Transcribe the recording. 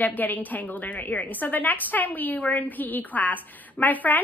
Up getting tangled in her earring. So the next time we were in PE class, my friend